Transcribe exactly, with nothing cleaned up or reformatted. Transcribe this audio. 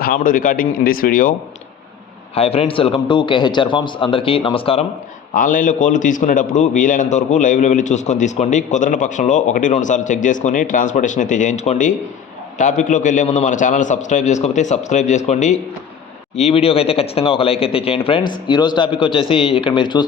Hamudu recording in this video. Hi friends, welcome to K H R Farms. అందరికీ నమస్కారం. ఆన్లైన్లో కోళ్ళు తీసుకునేటప్పుడు వీలైనంత వరకు లైవ్లో వెళ్ళి చూసుకొని తీసుకోండి. కుదరని పక్షంలో ఒకటి రెండు సార్లు చెక్ చేసుకొని ట్రాన్స్పోర్టేషన్ అయితే చేయించుకోండి. టాపిక్లోకి వెళ్ళే ముందు మన ఛానల్ సబ్స్క్రైబ్ చేసుకోకపోతే సబ్స్క్రైబ్ చేసుకోండి. ఈ వీడియోకి అయితే ఖచ్చితంగా ఒక లైక్ అయితే చేయండి ఫ్రెండ్స్. ఈ రోజు టాపిక్ వచ్చేసి ఇక్కడ మీరు చూ.